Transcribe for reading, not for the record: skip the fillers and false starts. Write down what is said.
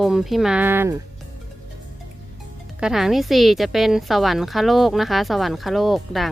มพิมาน กระถางที่ 4 จะเป็นสวรรคโลกนะคะ สวรรคโลกด่าง